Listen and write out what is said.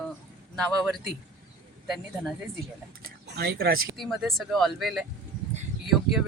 नावावरती त्यांनी धनादेश दिलेला आहे. हा एक राजकीय मध्ये सगळं ऑलवेल आहे. योग्य.